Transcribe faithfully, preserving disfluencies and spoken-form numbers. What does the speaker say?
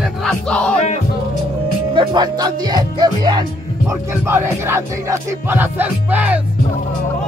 Razón. Me faltan diez, qué bien, porque el mar es grande y nací para ser pez.